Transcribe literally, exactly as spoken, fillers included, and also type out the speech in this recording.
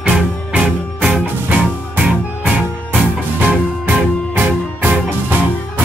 (no speech)